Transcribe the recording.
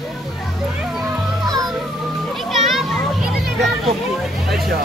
Ja, kom.